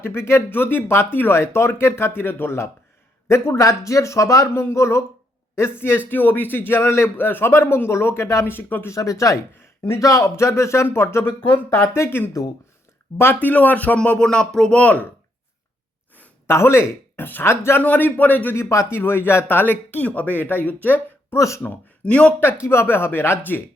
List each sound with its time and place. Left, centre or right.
0.0 s speech: left
3.6 s speech: left
4.4 s speech: left
8.4 s speech: left
8.9 s speech: left
13.4 s speech: left
16.5 s speech: left
17.8 s speech: left
18.5 s speech: left
18.9 s speech: left
20.8 s a sound: left
21.3 s speech: left
22.0 s speech: centre
22.6 s speech: left